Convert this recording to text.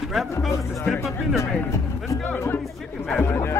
Grab the post and step up in there, baby. Let's go. Don't be chicken, man.